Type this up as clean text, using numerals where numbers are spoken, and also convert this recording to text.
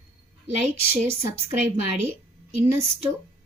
Like, share, subscribe ಮಾಡಿ. ಇನ್ನಷ್ಟು.